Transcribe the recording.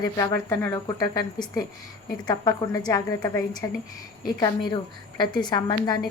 ప్రవర్తనలో కుట్ర కనిపిస్తే మీకు తప్పకుండా జాగ్రత్త వహించండి. ఇక మీరు ప్రతి సంబంధాన్ని.